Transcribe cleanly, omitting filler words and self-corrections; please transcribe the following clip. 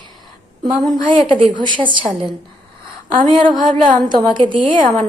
মামুন ভাই একটা দীর্ঘশ্বাস ছাড়লেন। আমি আরো ভাবলাম তোমাকে দিয়ে আমার।